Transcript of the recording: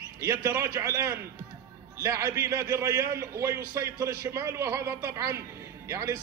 يتراجع الآن لاعبي نادي الريان ويسيطر الشمال، وهذا طبعا يعني.